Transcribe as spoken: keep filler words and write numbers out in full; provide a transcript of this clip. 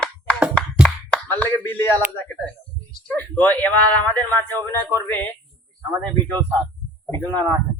আমার লাগে বিলে আলাদা জ্যাকেট হয় না। তো এবার আমাদের মাঝে অভিনয় করবে আমাদের beetle sir. Beetle না আসেন।